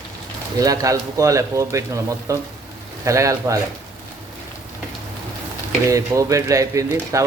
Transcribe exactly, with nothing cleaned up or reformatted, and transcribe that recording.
ఇలా కలుపుకోవాలి. పోపు పెట్టిన మొత్తం కలగలపాలి. ఇప్పుడు ఈ పోపు పెట్టడం అయిపోయింది. స్టవ్.